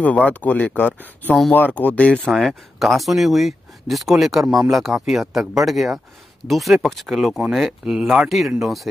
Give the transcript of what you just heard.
विवाद को लेकर सोमवार को देर सायं कहासुनी हुई, जिसको लेकर मामला काफी हद तक बढ़ गया। दूसरे पक्ष के लोगों ने लाठी डंडों से।